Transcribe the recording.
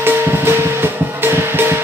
(no speech)